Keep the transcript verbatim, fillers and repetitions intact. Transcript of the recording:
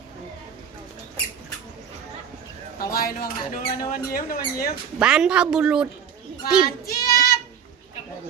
เอาไว้ดวงนะดูมันดูมันยิ้มดูมันยิ้ม บรรพบุรุษ หวานเจี๊ยบ